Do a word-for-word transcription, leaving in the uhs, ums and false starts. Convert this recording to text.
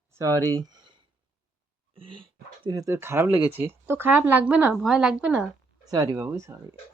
Sorry, তোর খারাপ লেগেছে? তো খারাপ লাগবে না, ভয় লাগবে না? সরি বাবু, সরি।